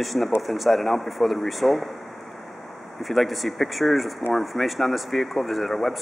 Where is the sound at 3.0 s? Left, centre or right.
Centre.